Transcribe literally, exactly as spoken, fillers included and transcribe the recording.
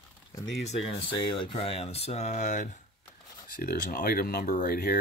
And these, they're gonna say like probably on the side. See, there's an item number right here.